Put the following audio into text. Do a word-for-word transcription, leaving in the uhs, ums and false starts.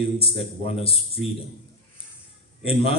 That won us freedom. In my